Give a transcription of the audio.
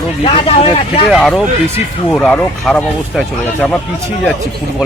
বিগত থেকে আরও বেশি পুয়ার, আরও খারাপ অবস্থায় চলে যাচ্ছে। আমরা পিছিয়ে যাচ্ছি ফুটবল।